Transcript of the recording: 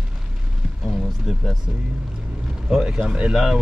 On va se déplacer. Oh, et quand même, et là,